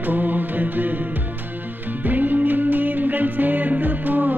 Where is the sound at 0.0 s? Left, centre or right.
Right.